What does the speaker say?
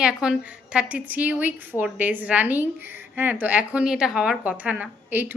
এখন 33 week 4 days running. হ্যাঁ, তো এখনই এটা হওয়ার কথা না, 8।